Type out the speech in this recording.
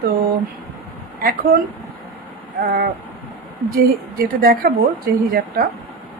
তো এখন যেটা দেখাবো, যে হিজাবটা,